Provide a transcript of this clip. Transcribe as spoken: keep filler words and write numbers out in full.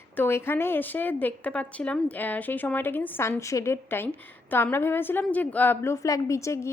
তো এখানে এসে দেখতে পাচ্ছিলাম সেই সময়টা কিন্তু সানশেডের টাইম। তো আমরা ভেবেছিলাম যে ব্লু ফ্ল্যাগ বিচে গিয়ে।